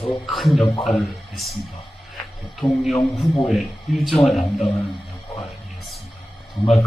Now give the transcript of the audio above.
큰 역할을 했습니다. 대통령 후보의 일정을 담당하는 역할이었습니다. 정말.